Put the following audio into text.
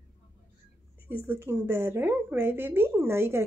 She's looking better, right, baby? Now you gotta